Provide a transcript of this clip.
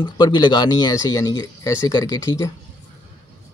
पर भी लगानी है ऐसे, यानी कि ऐसे करके, ठीक है।